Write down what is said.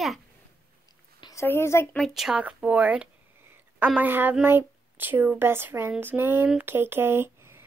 Yeah. So here's like my chalkboard. I have my two best friends' name, KK.